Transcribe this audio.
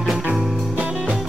(no speech)